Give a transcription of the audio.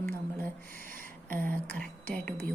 നമ്മൾ കറക്റ്റായിട്ട്.